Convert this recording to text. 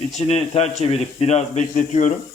İçini ters çevirip biraz bekletiyorum.